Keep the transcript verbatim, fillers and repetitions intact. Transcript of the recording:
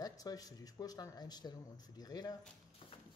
Werkzeug für die Spurstangeneinstellung und für die Räder.